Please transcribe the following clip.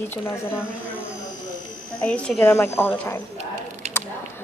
When I was little. I used to get them like all the time.